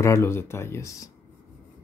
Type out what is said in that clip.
Los detalles.